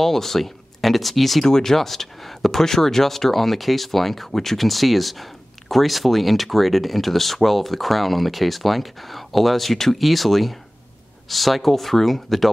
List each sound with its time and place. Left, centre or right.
0.0 s speech: centre
1.4 s speech: centre